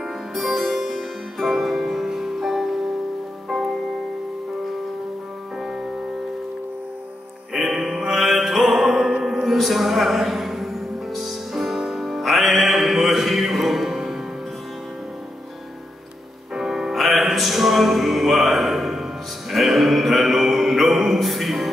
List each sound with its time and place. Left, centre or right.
0.3 s music: centre
7.5 s music: centre
16.5 s music: centre
19.5 s a sound: centre